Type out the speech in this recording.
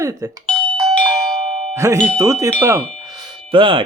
І тут, і там. Так.